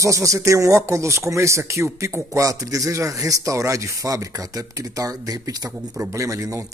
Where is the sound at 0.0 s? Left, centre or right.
Right.